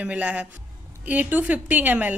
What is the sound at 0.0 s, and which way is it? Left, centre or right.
A woman's voice, right.